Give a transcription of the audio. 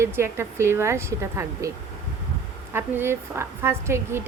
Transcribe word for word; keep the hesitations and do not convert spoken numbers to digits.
যে একটা ফ্লেভার সেটা থাকবে। আপনি যদি ফার্স্টে ঘি।